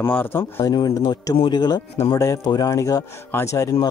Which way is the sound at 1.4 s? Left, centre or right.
Left.